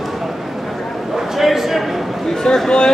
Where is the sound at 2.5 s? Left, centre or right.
Left.